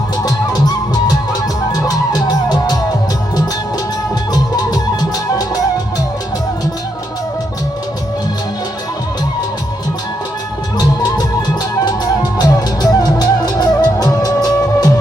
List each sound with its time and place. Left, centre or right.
0.2 s music: left
4.3 s music: left
10.8 s music: left